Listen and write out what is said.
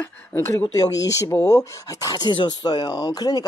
그리고 또 여기 25 다 재줬어요. 그러니까.